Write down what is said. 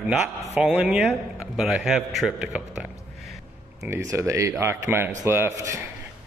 Not fallen yet, but I have tripped a couple times. And these are the 8 Octominers left.